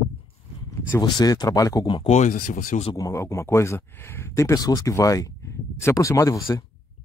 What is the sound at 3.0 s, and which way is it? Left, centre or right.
Speech, left.